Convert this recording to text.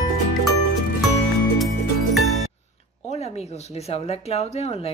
Hola amigos, les habla Claudia Online.